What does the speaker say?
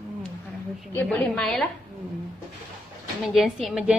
Okey, boleh main lah. Emergency.